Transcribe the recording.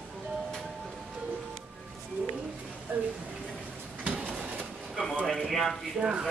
Good morning, Down.